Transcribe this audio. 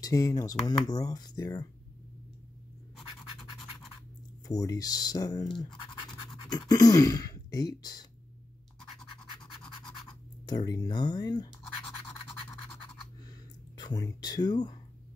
I was one number off there. 47, 8, 39, 22.